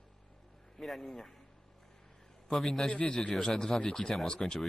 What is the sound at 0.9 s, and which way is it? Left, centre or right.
Speech, centre.